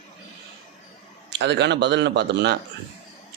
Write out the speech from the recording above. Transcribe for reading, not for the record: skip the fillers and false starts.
அதுக்கான பதில்னு பார்த்தோம்னா,